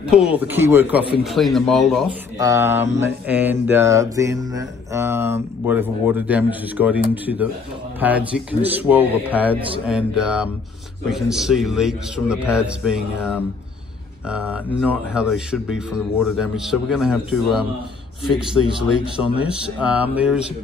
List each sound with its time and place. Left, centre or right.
0.0 s speech: centre
2.3 s speech: centre
14.3 s speech: centre
18.8 s speech: centre
19.3 s speech: centre